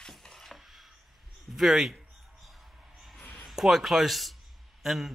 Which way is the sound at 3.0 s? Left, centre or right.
Centre.